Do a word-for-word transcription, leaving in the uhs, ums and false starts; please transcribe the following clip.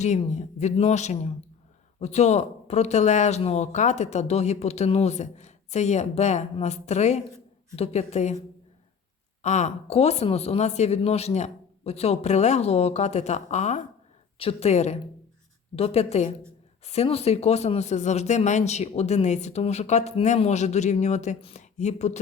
Дорівнює відношенню оцього протилежного катета до гіпотенузи. Це є B у нас три до п'яти. А косинус у нас є відношення оцього прилеглого катета А чотири до п'яти. Синуси і косинуси завжди менші одиниці, тому що катет не може дорівнювати гіпотенузі.